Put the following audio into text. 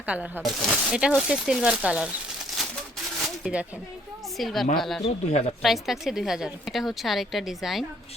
Colour হবে। এটা হচ্ছে সিলভার কালার, দেখেন সিলভার কালার। মাত্র 2000। প্রাইস থাকছে 2000। এটা হচ্ছে আরেকটা ডিজাইন।